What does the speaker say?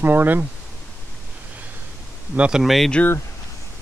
Morning. Nothing major.